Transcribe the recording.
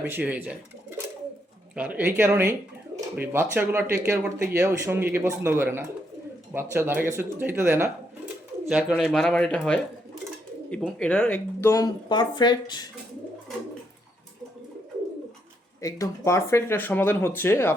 বেশি হয়ে যায়। আর এই কারণেই ওই বাচ্চাগুলো টেক কেয়ার করতে গিয়ে ওই সঙ্গীকে পছন্দ করে না, বাচ্চা ধারে কাছে যাইতে দেয় না, যার কারণে এই মারামারিটা হয়। এবং এটার একদম পারফেক্ট একটা সমাধান হচ্ছে।